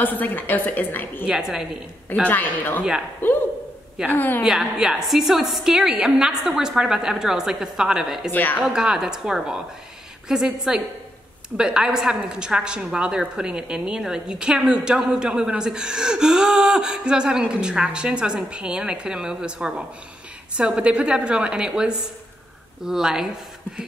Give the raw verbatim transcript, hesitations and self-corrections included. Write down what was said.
Oh, so it's like an, oh, so it is an I V. Yeah, it's an I V. Like a giant needle. Yeah. Ooh. Yeah, mm. yeah, yeah. See, so it's scary. I mean, that's the worst part about the epidural is like the thought of it is like, yeah. oh God, that's horrible. Because it's like, but I was having a contraction while they were putting it in me, and they're like, you can't move, don't move, don't move. And I was like, ah, because I was having a contraction, so I was in pain and I couldn't move. It was horrible. So, but they put the epidural and it was life.